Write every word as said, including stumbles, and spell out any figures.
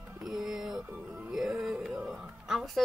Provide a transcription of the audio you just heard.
Yeah, yeah. I'm so.